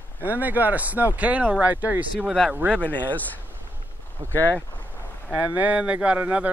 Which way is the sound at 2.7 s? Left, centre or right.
Left.